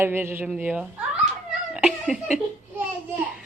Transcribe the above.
Veririm diyor.